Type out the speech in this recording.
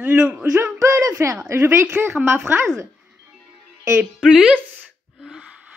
Je peux le faire. Je vais écrire ma phrase. Et plus.